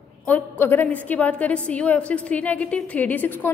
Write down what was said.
और अगर हम इसकी बात करें COF6 3 negative 3d6 कौन